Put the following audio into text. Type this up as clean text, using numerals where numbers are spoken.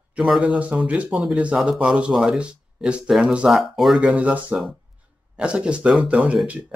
de uma organização disponibilizada para usuários externos à organização. Essa questão, então, gente,